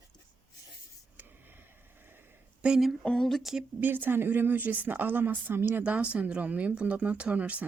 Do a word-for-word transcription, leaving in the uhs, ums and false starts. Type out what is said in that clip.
Benim oldu ki bir tane üreme hücresini alamazsam yine Down sendromluyum. Bunun adına Turner.